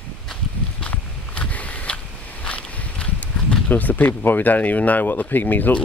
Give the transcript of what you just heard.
Of course, the people probably don't even know what the pygmies look